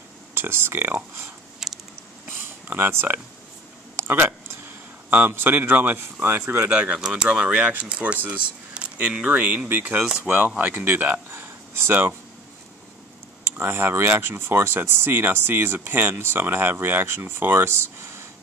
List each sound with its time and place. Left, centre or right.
0.3 s speech: right
1.6 s a sound: centre
2.2 s a sound: right
5.1 s a man's voice: right
6.7 s a man's voice: centre
13.4 s speech: right